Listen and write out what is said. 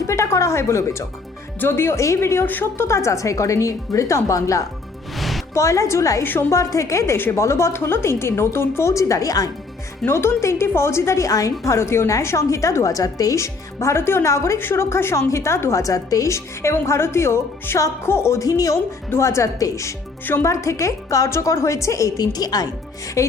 পেটা করা হয় বলে অভিযোগ। যদিও এই ভিডিওর সত্যতা যাচাই করেনি রিতম বাংলা। 1 জুলাই সোমবার থেকে দেশে বলবৎ হলো তিনটি নতুন ফৌজদারি আইন। নতুন তিনটি ফৌজদারি আইন ভারতীয় ন্যায় সংহিতা 2023, ভারতীয় নাগরিক সুরক্ষা সংহিতা 2023 এবং ভারতীয় সাক্ষ্য অধিনিয়ম 2023। সোমবার থেকে কার্যকর হয়েছে এই তিনটি আইন। এই